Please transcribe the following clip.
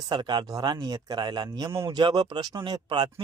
સરકાર દ્વારા નિયત કરાયેલા નિયમો મુજબ પ્રશ્નોને પ્રાથમિક.